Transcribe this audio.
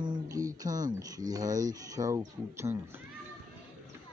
機關住喺首富城。